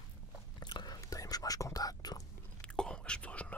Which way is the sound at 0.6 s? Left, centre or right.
Left.